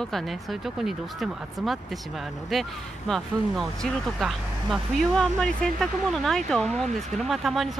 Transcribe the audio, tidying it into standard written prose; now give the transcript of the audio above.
かね、そういうとこにどうしても集まってしまうので、糞が落ちるとか、冬はあんまり洗濯物ないとは思うんですけど、たまに。